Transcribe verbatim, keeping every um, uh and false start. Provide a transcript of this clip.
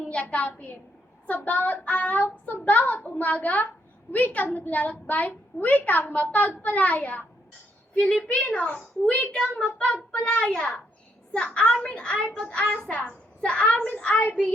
Yakapin. Sa bawat araw, sa bawat umaga, wikang naglalakbay, wikang mapagpalaya. Filipino, wikang mapagpalaya. Sa amin ay pag-asa, sa amin ay.